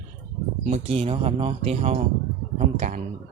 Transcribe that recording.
เมื่อกี้เนาะครับเนาะที่เราทำการ